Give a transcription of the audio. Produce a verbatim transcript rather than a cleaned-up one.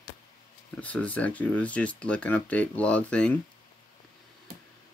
This is actually was just like an update vlog thing.